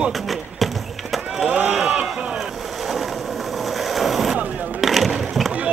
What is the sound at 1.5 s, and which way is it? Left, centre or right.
Run, right.